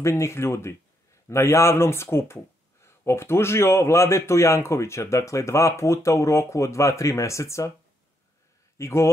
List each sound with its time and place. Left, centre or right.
0.0 s speech: left
8.7 s a man's voice: left